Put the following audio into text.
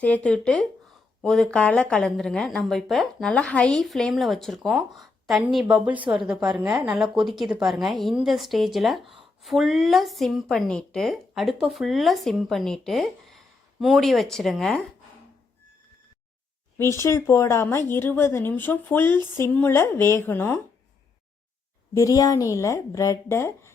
சேர்த்துக்கிட்டு ஒரு கலந்துருங்க. நம்ம இப்போ நல்லா ஹை ஃப்ளேமில் வச்சுருக்கோம். தண்ணி பபுள்ஸ் வருது பாருங்கள், நல்லா கொதிக்குது பாருங்கள். இந்த ஸ்டேஜில் ஃபுல்லாக சிம் பண்ணிவிட்டு, அடுப்பை ஃபுல்லாக சிம் பண்ணிவிட்டு மூடி வச்சிடுங்க. விசில் போடாமல் 20 நிமிஷம் ஃபுல் சிம்மில் வேகணும். பிரியாணியில் ப்ரெட்டை.